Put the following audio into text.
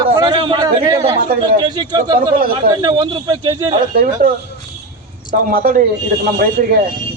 ಮಾತಾಡಿದ್ರೆ ಸ್ವಲ್ಪ ಅನುಕೂಲ ಆಗುತ್ತೆ. 1 ರೂಪಾಯಿ ಕೆಜಿ. ಅದಕ್ಕೆ ದಯವಿಟ್ಟು ತಾವು ಮಾತಾಡಿ, ಇದಕ್ಕೆ ನಮ್ಮ ರೈತರಿಗೆ.